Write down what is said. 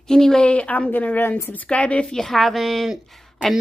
Anyway, I'm gonna run. Subscribe if you haven't. I